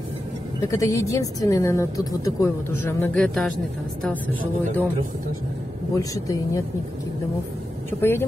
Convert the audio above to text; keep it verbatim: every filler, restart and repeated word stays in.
Так это единственный, наверное, тут вот такой вот уже многоэтажный-то остался жилой дом. Трехэтажный. Больше-то и нет никаких домов. Что, поедем?